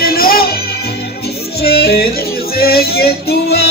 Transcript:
No, pero yo sé que tú.